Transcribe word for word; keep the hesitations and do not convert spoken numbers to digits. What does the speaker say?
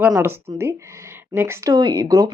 నడుస్తుంది. నెక్స్ట్ ఈ గృహ.